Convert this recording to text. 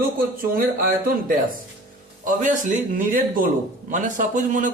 ও চোঙের আয়তন dash. Obviously নিরেট গোলক মানে সাপোজ মনে